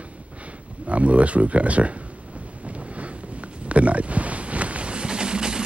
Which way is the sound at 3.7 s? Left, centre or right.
Right.